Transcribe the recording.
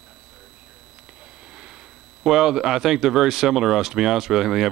Well, I think they're very similar to us, to be honest with you. I think they have